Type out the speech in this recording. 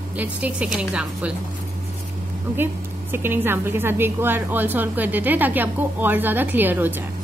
Let's take second example. Okay, second example के साथ भी एक बार और सॉल्व कर देते हैं ताकि आपको और ज्यादा क्लियर हो जाए।